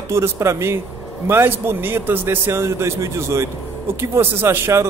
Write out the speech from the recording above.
Miniaturas para mim mais bonitas desse ano de 2018. O que vocês acharam?